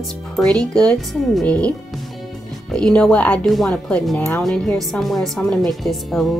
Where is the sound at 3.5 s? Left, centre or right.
Centre.